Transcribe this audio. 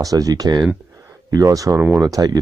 As you can. You guys kind of want to take your